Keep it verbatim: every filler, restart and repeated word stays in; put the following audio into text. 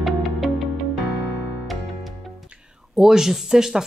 Hoje, sexta-feira,